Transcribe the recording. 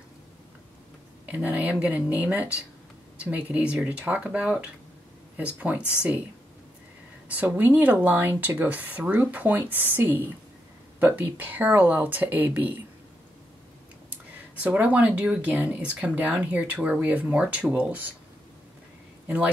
And then I am going to name it to make it easier to talk about as point C. So we need a line to go through point C, but be parallel to AB. So what I want to do again is come down here to where we have more tools. And like